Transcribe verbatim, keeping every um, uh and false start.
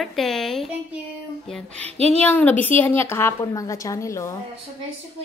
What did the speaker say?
Birthday. Thank you. Yan. Yan yung nabisihan niya kahapon, mga channel, oh. Uh, so basically.